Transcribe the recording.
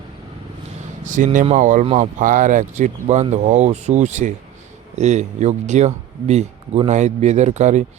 Cinema હોલમાં fire exit બંધ હોવું શું છે? એ યોગ્ય, બી ગુનાહિત બેદરકારી.